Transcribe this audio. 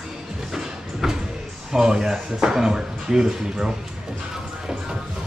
Oh yes, this is gonna work beautifully, bro.